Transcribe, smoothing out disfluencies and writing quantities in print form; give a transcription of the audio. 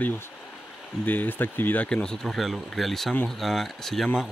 De esta actividad que nosotros realizamos, se llama.